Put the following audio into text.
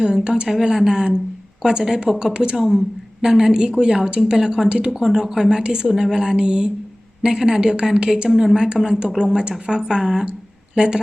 ทิงต้องใช้เวลานานกว่าจะได้พบกับผู้ชม ดังนั้นอีกูเหยาจึงเป็นละครที่ทุกคนรอคอยมากที่สุดในเวลานี้ ในขณะเดียวกันเค้กจำนวนมากกำลังตกลงมาจากฟากฟ้า และ